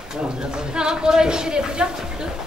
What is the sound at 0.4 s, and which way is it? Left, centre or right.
A woman's voice, right.